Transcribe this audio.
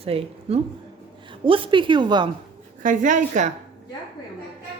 Цей. Ну, успіхів вам, хазяйка. Дякуємо.